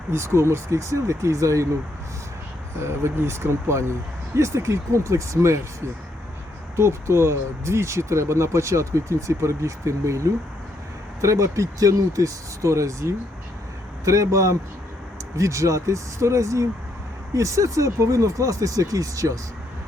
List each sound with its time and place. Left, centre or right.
0.1 s speech: right
2.8 s speech: right
6.7 s speech: right